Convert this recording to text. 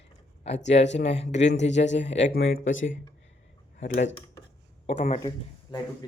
અત્યારે છે ને ગ્રીન થઈ જશે 1 મિનિટ પછી, એટલે ઓટોમેટિક લાઇટ ઉપડી.